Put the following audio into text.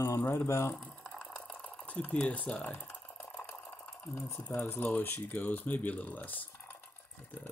On right about 2 psi. And that's about as low as she goes, maybe a little less. But